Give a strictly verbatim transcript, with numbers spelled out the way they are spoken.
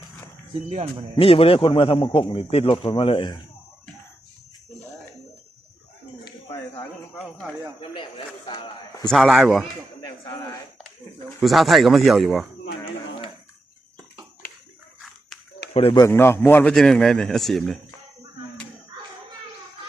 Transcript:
สิ้นเดือนพุ่น มีบ่ได้คนเมืองทางเมืองคงนี่ติดรถคนมาเลย ไปถามเงินเขาข้าวเดียว ผู้สาวหลายบ่ ผู้สาวไทยก็มาเที่ยวอยู่บ่ พอได้เบิ่งเนาะม่วนไปจังหนึ่งไหนนี่อาชีพนี่